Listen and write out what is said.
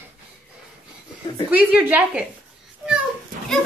Squeeze your jacket. No.